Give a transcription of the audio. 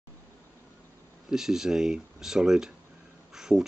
This is a solid 40